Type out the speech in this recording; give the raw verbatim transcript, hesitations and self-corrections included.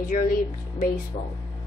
Major League Baseball.